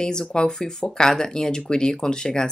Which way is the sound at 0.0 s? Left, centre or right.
Centre.